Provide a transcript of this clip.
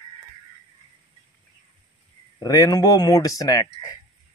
Rainbow mud snake.